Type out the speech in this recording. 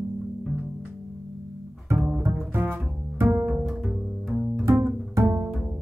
(no speech)